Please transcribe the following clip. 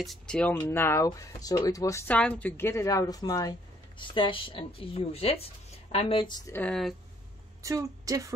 Till now, so it was time to get it out of my stash and use it. I made two different.